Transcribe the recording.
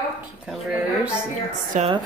Cucumbers and stuff.